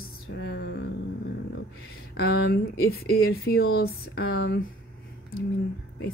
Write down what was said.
If it feels, I mean,